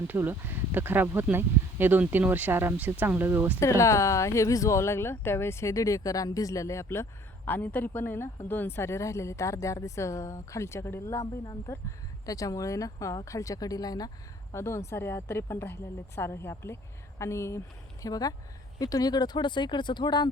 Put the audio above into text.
ठेवलं तर खराब होत नाही. हे 2-3 वर्ष आरामशीर चांगलं व्यवस्थित राहतं. हे भिजवावं लागलं त्यावेळेस हे 1.5 एकर रान भिजलेलं आहे आपलं. आणि तरी पण आहे ना दोन सारे राहिलेले आहेत, अर्धे अर्धेच खालच्या कडेला लांब आहे ना अंतर, त्याच्यामुळे ना खालच्या कडेला आहे ना दोन साऱ्या तरी पण राहिलेले आहेत सारं हे आपले. आणि हे बघा इथून इकडं थोडंसं इकडचं थोडं.